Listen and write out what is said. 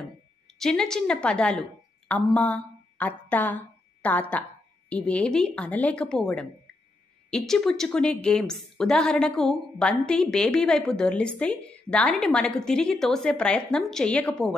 చిన్న చిన్న పదాలు అమ్మ, అత్త, తాత ఇవేవీ అనలేకపోవడం. ఇచ్చిపుచ్చుకునే గేమ్స్, ఉదాహరణకు బంతి బేబీ వైపు దొర్లిస్తే దానిని మనకు తిరిగి తోసే ప్రయత్నం చెయ్యకపోవడం.